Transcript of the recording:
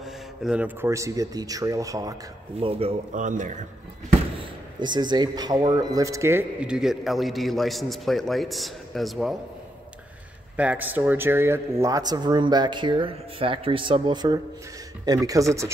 And then of course you get the Trailhawk logo on there. This is a power lift gate. You do get LED license plate lights as well. Back storage area, lots of room back here, factory subwoofer. And because it's a